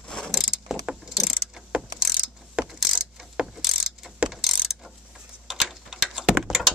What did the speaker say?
(no speech)